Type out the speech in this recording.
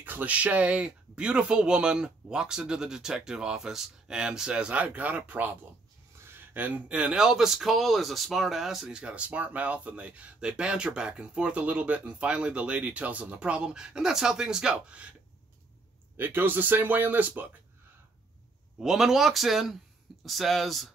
Cliche, beautiful woman walks into the detective office and says, "I've got a problem." And Elvis Cole is a smart ass, and he's got a smart mouth, and they banter back and forth a little bit, and finally the lady tells him the problem, and that's how things go. It goes the same way in this book. Woman walks in, says,